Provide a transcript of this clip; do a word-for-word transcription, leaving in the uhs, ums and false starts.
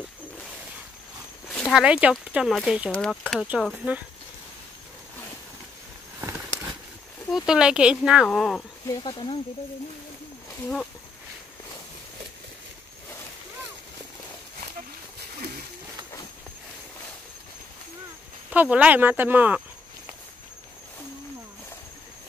Thà lấy cho cho nó chơi cho nó khơi cho nó. Ô tôi lấy cái nào. Thôi bố lại mà tay mò.